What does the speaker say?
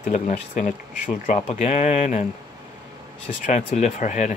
Look, now she's gonna she'll drop again, and she's trying to lift her head.